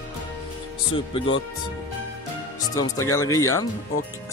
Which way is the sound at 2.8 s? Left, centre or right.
Centre.